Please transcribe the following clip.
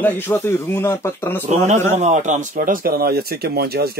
نہ، یہِ چھُوا تُہۍ رُوان پَتہٕ ٹرانسپلانٹ رُوان حظ، کران؟ رُوان، آ، ٹرانسپلانٹ حظ کران، آ، یَتھ چھِ ییٚکیٛاہ مۄنجہِ حظ۔